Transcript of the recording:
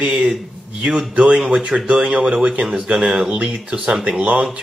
You doing what you're doing over the weekend is going to lead to something long